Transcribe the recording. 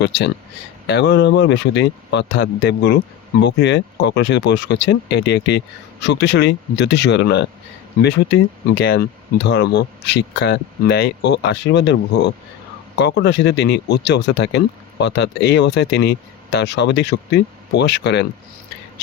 করছেন। 11 নম্বর বৃহস্পতি অর্থাৎ দেবগুরু বক্রিয়ায় কর্কট রাশিতে প্রবেশ করছেন। এটি একটি শক্তিশালী জ্যোতিষ ঘটনা। বৃহস্পতি জ্ঞান, ধর্ম, শিক্ষা, ন্যায় ও আশীর্বাদের গ্রহ। কর্কট রাশিতে তিনি উচ্চ অবস্থায় থাকেন, অর্থাৎ এই অবস্থায় তিনি তার সর্বাধিক শক্তি প্রকাশ করেন।